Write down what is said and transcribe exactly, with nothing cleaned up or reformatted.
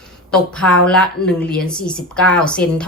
ตกพาวละหนึ่งเหรียญสี่สิบเก้าเซนต์